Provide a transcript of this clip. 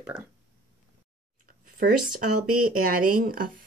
First, I'll be adding a